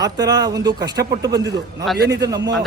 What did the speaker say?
ಆ ಥರ ಒಂದು ಕಷ್ಟಪಟ್ಟು ಬಂದಿದ್ದು ನಾವು. ಏನಿದೆ ನಮ್ಮ.